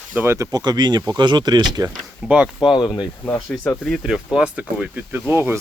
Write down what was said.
Давайте по кабіні покажу трішки. Бак паливний на 60 літрів, пластиковий, під підлогою.